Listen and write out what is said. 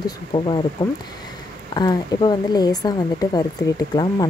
சூப்பராக இருக்கும். இப்போ வந்து லேசாக வந்துட்டு வறுத்து விட்டுக்கலாம்.